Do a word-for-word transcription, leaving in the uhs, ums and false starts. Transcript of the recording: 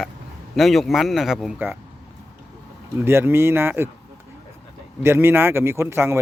แนวยกมันนะครับผมกะ เดือนมีนาอึก เดือนมีนาก็มีคนสั่งไว้